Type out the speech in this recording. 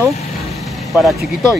Para Chiquitoy.